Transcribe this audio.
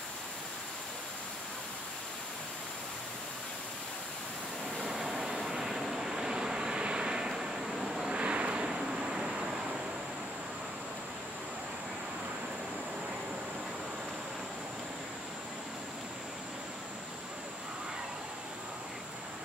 (no speech)